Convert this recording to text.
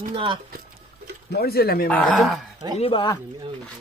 Na. Mo sila may mga kachong. Ini ba?